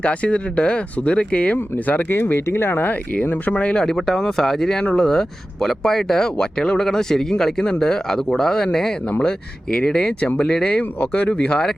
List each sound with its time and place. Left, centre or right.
0.0 s speech: left
3.2 s speech: left
3.8 s speech: centre